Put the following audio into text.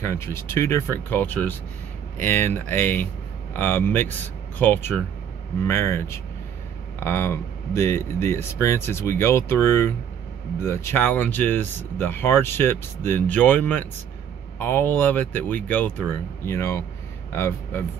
Countries, two different cultures, in a mixed culture marriage. The experiences we go through, the challenges, the hardships, the enjoyments, all of it that we go through, you know, of